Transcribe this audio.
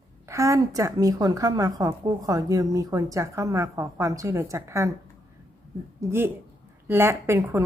ท่านจะมีคนเข้ามาขอกู้ขอยืม มีคนจะเข้ามาขอความช่วยเหลือจากท่าน และเป็นคน